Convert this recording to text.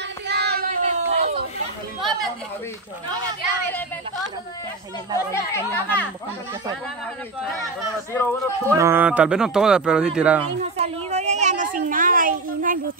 No, tal vez no todas, pero sí tiraron. No he salido, yo ya ando sin nada y no hay gusto.